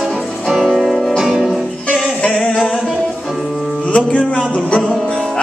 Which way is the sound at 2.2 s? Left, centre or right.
Centre.